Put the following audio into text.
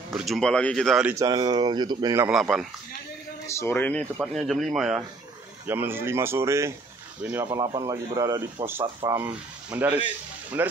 Berjumpa lagi kita di channel YouTube Beni 88. Sore ini tepatnya jam 5 ya. Jam 5 sore Beni 88 lagi berada di pos Satpam Mendaris. Mendaris.